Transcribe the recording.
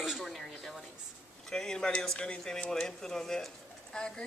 Extraordinary abilities. Okay, anybody else got anything they want to input on that? I agree.